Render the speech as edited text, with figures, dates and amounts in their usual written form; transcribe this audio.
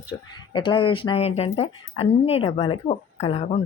ఎట్లా చేసినా ఏంటంటే అన్ని డబ్బాలకి ఒక్కలాగా.